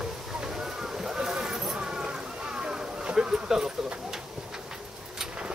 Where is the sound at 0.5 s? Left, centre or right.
Centre.